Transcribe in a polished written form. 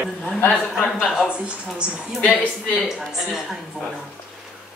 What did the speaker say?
Also fragt man auch, wer ist die Einwohner.